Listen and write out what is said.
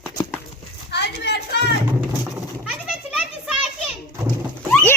Hadi Berkay. Hadi Betül, hadi sakin.